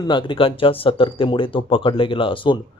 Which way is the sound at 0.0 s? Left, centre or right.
Centre.